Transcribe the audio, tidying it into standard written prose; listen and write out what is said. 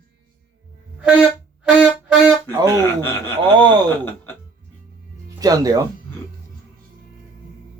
아우, 어우. 쉽지 않은데요.